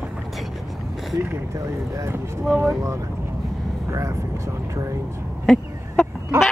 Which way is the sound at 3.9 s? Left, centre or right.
Right.